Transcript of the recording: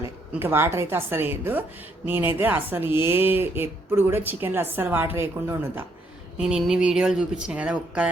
ఇంకా వాటర్ అయితే అస్సలు వేయద్దు. నేనైతే అస్సలు ఎప్పుడు కూడా చికెన్లో అస్సలు వాటర్ వేయకుండా వండుతా. నేను ఎన్ని వీడియోలు చూపించిన కదా, ఒక్క.